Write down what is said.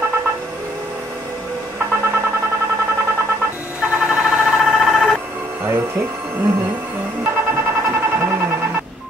Are you okay? Mm-hmm.